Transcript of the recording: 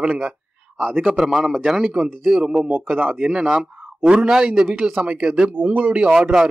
லெவலுங்க. அதுக்கப்புறமா நம்ம ஜனனிக்கு வந்தது ரொம்ப மொக்க தான். அது என்னன்னா, ஒரு நாள் இந்த வீட்டில் சமைக்கிறது உங்களுடைய ஆர்டரா.